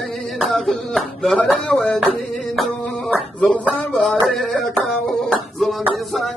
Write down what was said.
دهر ودينو زلزال باريكاو ظلم.